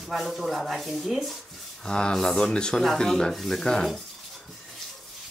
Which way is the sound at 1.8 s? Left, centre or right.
Centre.